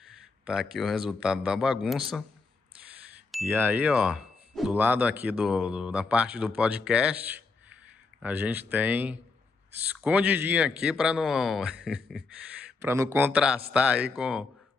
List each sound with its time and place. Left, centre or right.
0.5 s speech: centre
3.3 s speech: centre